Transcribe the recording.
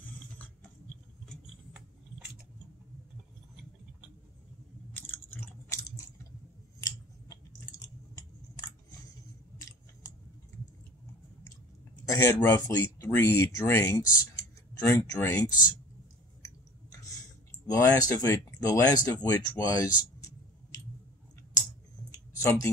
I had roughly 3 drinks. The last of which was something.